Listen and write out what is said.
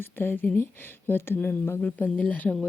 ಇದ್ದೀನಿ. ಇವತ್ತು ನನ್ನ ಮಗಳು ಬಂದಿಲ್ಲ ರಂಗೋಲಿ.